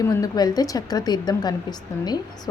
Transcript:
ముందుకు వెళ్తే చక్రతీర్థం కనిపిస్తుంది. సో